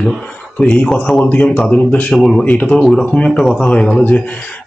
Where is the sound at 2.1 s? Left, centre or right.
Centre.